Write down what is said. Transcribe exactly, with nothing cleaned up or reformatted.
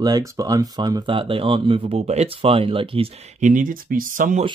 Legs, but I'm fine with that. They aren't movable, but it's fine. Like, he's he needed to be somewhat